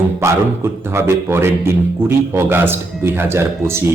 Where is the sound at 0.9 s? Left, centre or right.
Centre.